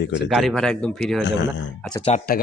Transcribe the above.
গাড়ি ভাড়া একদম ফ্রি হয়ে যাবে না? আচ্ছা, চারটা।